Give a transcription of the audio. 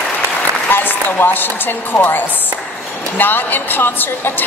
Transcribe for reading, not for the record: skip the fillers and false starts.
As the Washington Chorus. Not in concert attire.